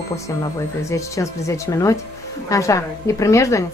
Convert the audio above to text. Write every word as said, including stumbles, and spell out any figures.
Posim la voi pe zece cincisprezece minute. Așa, ne primești, Doniță?